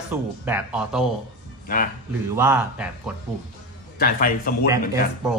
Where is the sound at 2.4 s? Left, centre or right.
Centre.